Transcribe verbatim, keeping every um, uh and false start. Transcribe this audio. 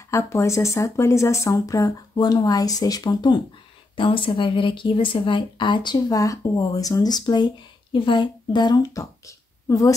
Após essa atualização para One U I seis ponto um. Então, você vai vir aqui, você vai ativar o Always On Display e vai dar um toque. Você